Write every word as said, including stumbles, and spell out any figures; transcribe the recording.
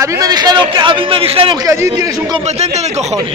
A mí me dijeron que, a mí me dijeron que allí tienes un competente de cojones.